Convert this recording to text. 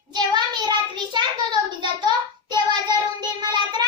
जेव्हा मी रात्री शांत झोपी जातो, तेव्हा जर उंदीर मला त्रास